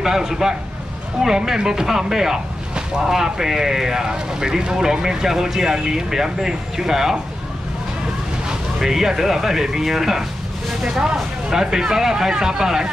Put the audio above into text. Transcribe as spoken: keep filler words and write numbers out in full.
百五十块，乌龙面无拍买哦。我阿伯啊，卖恁乌龙面遮好食，面袂晓买，手开哦。卖鱼仔得啊，莫卖面啊。来，白包仔开三百来。